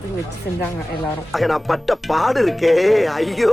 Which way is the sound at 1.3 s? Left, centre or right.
Centre.